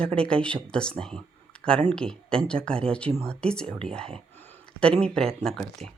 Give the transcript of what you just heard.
माझ्याकडे काही शब्दच नाही, कारण की त्यांच्या कार्याची महतीच एवढी आहे. तरी मी प्रयत्न करते.